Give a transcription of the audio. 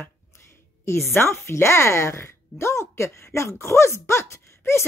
Ils enfilèrent donc leurs grosses bottes, puis se